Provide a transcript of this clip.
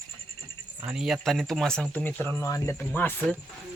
आणि येताना तुम्हाला सांगतो मित्रांनो, आणल्या तर मास.